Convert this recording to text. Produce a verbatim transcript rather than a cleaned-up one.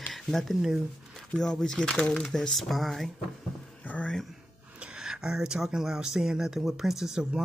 Nothing new. We always get those that spy. All right. I heard talking loud, saying nothing with Princess of Wands.